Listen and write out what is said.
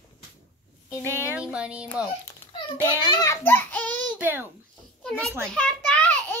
Eeny, meeny, money, mo. Bam. Can I have the egg? Boom. Can I have that?